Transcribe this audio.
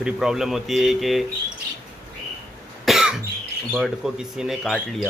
दूसरी प्रॉब्लम होती है कि बर्ड को किसी ने काट लिया।